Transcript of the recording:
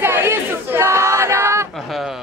É isso, cara!